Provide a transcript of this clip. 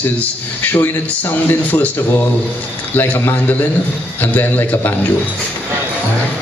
Is showing it sounding first of all like a mandolin and then like a banjo.